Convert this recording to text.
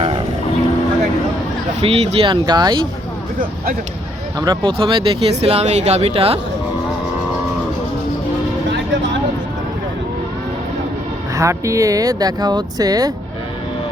Friesian গাই। আমরা প্রথমে দেখিয়েছিলাম এই গাবিটা। হাঁটিয়ে দেখা হচ্ছে।